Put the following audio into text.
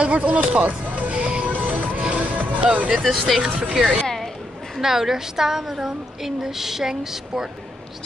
Het wordt onderschat. Oh, dit is tegen het verkeer. Nee. Nou, daar staan we dan in de Sheng Sport.